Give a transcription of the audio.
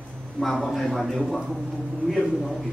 Mà bọn này mà nếu mà không nghiêm với nó thì.